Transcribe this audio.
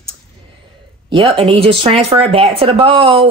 Yep, and then you just transfer it back to the bowl.